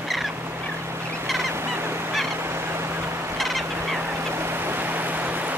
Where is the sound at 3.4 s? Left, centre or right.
Centre.